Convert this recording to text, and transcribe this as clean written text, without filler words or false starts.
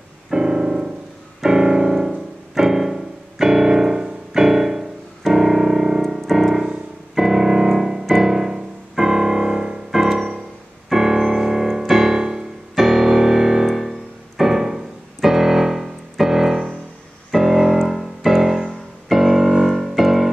(no speech)